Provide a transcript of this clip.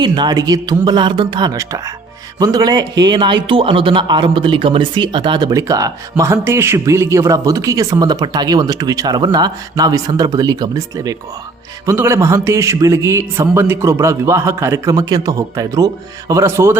ನಾಡಿಗೆ ತುಂಬಲಾರದಂತಹ ನಷ್ಟ. ಬಂಧುಗಳೇ, ಏನಾಯಿತು ಅನ್ನೋದನ್ನ ಆರಂಭದಲ್ಲಿ ಗಮನಿಸಿ, ಅದಾದ ಬಳಿಕ ಮಹಂತೇಶ್ ಬೀಳಗಿಯವರ ಬದುಕಿಗೆ ಸಂಬಂಧಪಟ್ಟ ಹಾಗೆ ಒಂದಷ್ಟು ವಿಚಾರವನ್ನ ನಾವು ಈ ಸಂದರ್ಭದಲ್ಲಿ ಗಮನಿಸಲೇಬೇಕು. ಬಂಧುಗಳೇ, ಮಹಂತೇಶ್ ಬೀಳಗಿ ಸಂಬಂಧಿಕರೊಬ್ಬರ ವಿವಾಹ ಕಾರ್ಯಕ್ರಮಕ್ಕೆ ಅಂತ ಹೋಗ್ತಾ ಇದ್ರು. ಅವರ ಸೋದರ